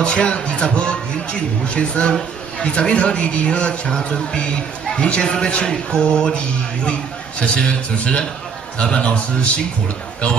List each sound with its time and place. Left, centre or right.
0.0 s a man's voice: left